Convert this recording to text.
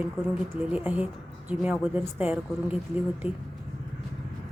करून घेतलेली आहे, जी मी अगोदरच तयार करून घेतली होती.